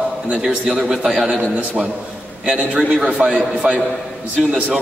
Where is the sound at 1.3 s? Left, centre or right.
Right.